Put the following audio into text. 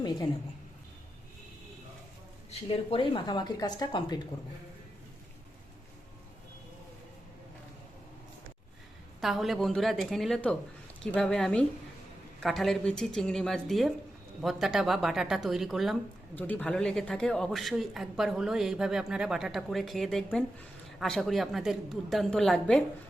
মেখে নেব। শিলের উপরেই মাখামাখির কাজটা কমপ্লিট করব। তাহলে বন্ধুরা দেখে নিলে তো কিভাবে আমি কাঁঠালের বিচি চিংড়ি মাছ দিয়ে ভর্তাটা বা বাটাটা তৈরি করলাম। যদি ভালো লেগে থাকে অবশ্যই একবার হলেও এইভাবে আপনারা বাটাটা করে খেয়ে দেখবেন। আশা করি আপনাদের দুর্দান্ত লাগবে।